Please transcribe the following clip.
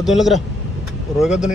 तो लग रहा, रोएगा तो नहीं।